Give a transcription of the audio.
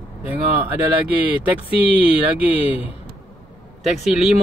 Tengok ada lagi taksi lagi. Taksi 5.